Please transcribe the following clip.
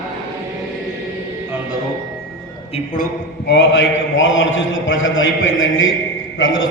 అందరూ ఇప్పుడు మామూలు మనం చేసిన ప్రసాదం అయిపోయిందండి. ఇప్పుడు అందరూ.